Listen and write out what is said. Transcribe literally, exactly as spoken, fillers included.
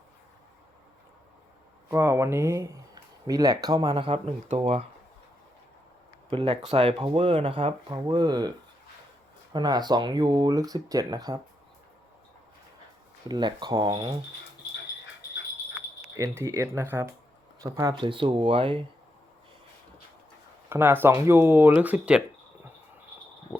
ก็วันนี้มี rack เข้ามานะครับหนึ่งตัว เป็น rack ใส่ power นะครับ power ขนาด สอง ยู ลึก สิบเจ็ด นะครับ เป็น rack ของ เอ็น ที เอส นะครับ สภาพสวยๆ ขนาด สอง ยู ลึก สิบเจ็ด